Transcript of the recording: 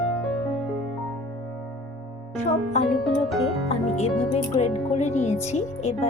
সব আলুগুলোকে আমি এভাবে গ্রেট করে নিয়েছি। এবার